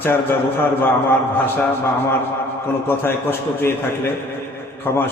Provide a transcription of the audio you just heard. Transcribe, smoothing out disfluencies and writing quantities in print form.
আচার ব্যবহার বা আমার ভাষা বা আমার কোনো কথায় কষ্ট পেয়ে থাকলে ক্ষমা।